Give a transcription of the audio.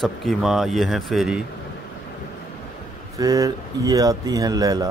सबकी माँ, ये हैं फेरी। फिर ये आती हैं लैला।